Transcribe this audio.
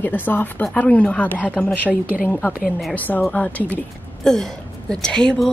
Get this off, but I don't even know how the heck I'm gonna show you getting up in there, so TBD. Ugh. The table.